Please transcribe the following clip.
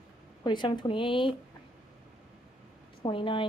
27, 28, 29,